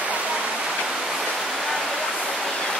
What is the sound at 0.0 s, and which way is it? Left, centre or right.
Rain, right.